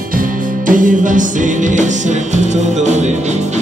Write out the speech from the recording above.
Te llevaste en esa todo de mí.